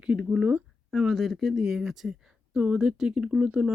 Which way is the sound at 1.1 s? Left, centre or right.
Centre.